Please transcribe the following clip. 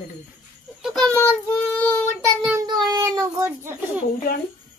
ତୁ କଣ। କହୁଛୁ ଆଣି।